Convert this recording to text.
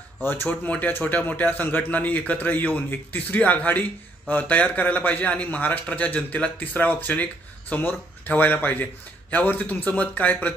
छोट्या मोठ्या संघटनांनी एकत्र येऊन एक तिसरी आघाडी तयार करायला पाहिजे आणि महाराष्ट्राच्या जनतेला तिसरा ऑप्शन एक समोर ठेवायला पाहिजे. ह्यावरती तुमचं मत काय?